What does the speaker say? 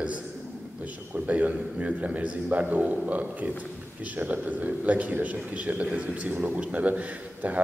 És akkor bejön Milgram és Zimbardo, a két kísérletező, leghíresebb kísérletező pszichológus neve. Tehát